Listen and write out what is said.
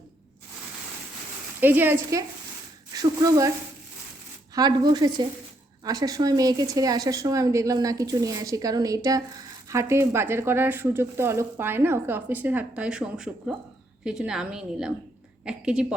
এই যে আজকে শুক্রবার হাট বসেছে, আসার সময় মেয়েকে ছেড়ে আসার সময় আমি দেখলাম না কিছু নিয়ে আসি, কারণ এটা হাটে বাজার করার সুযোগ তো অলোক পায় না, ওকে অফিসে থাকতে হয় সোম শুক্র, সেই জন্য আমিই নিলাম 1 কেজি।